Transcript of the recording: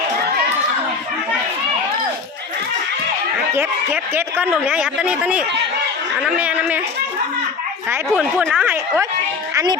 อ่ะ เก็บ เก็บ เก็บก่อนลูกเนี่ย เอาตัวนี้ ตัวนี้ เอานำแม่ นำแม่ ใส่พุ่น พุ่น เอาให้ โอ๊ย อันนี้